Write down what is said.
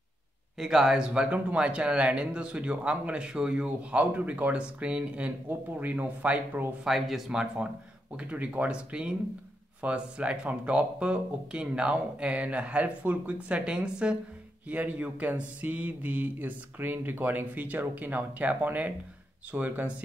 Hey guys, welcome to my channel, and in this video I'm gonna show you how to record a screen in Oppo Reno5 Pro 5G smartphone. Okay, to record a screen, first slide from top. Okay, now in helpful quick settings, here you can see the screen recording feature. Okay, now tap on it. So you can see